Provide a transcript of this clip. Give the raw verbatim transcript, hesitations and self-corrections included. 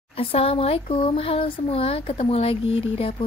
Assalamualaikum, halo semua, ketemu lagi di Dapur.